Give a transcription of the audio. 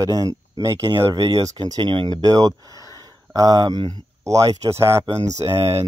I didn't make any other videos continuing the build. Life just happens, and